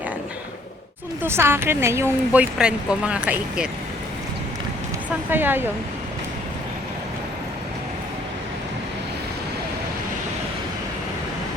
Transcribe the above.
Yan. Sundo sa akin eh, yung boyfriend ko, mga kaikit. Saan kaya yun?